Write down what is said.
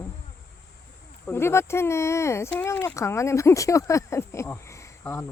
우리 밭에는 생명력 강한 애만 키워야 돼. 강한.